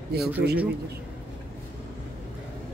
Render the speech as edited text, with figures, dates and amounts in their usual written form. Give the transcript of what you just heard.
Если ты уже видишь.